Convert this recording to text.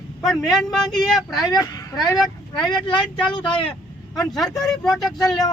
પણ મેન માંગી એ private private private line ચાલુ થાય અને સરકારી પ્રોટેક્શન લેવા.